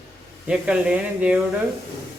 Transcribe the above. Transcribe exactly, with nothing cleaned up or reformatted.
ఇక్కడ లేని దేవుడు.